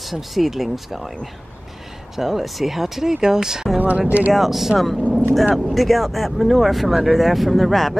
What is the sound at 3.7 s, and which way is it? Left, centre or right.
Speech, right.